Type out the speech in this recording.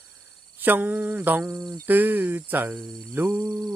Xyoo ntoo twb txawm lub.